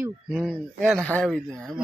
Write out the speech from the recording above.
ଏ ନା।